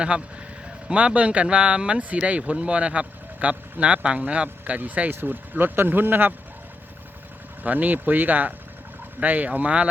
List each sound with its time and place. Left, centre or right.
0.9 s speech: right
7.6 s speech: right